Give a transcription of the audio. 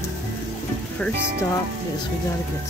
First stop is we gotta get